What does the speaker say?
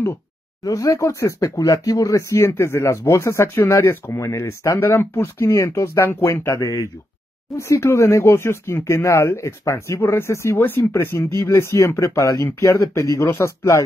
Los récords especulativos recientes de las bolsas accionarias como en el Standard & Poor's 500 dan cuenta de ello. Un ciclo de negocios quinquenal, expansivo-recesivo, es imprescindible siempre para limpiar de peligrosas plagas.